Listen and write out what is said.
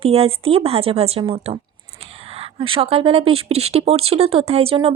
পেঁয়াজ দিয়ে ভাজা ভাজা মতো। সকালবেলা বেশ বৃষ্টি পড়ছিল তো, তাই জন্য।